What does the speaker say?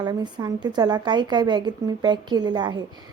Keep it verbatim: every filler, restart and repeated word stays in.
मी सांगते, चला, काय काय बॅगेत मी पॅक केलेलं आहे.